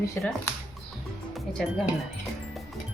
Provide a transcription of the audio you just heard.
मिश्रण याच्यात घालणार आहे.